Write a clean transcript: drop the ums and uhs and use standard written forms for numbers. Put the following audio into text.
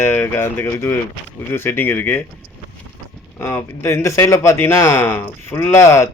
அந்த இது இது செட்டிங் இருக்குது. இந்த சைடில் பார்த்தீங்கன்னா ஃபுல்லாக.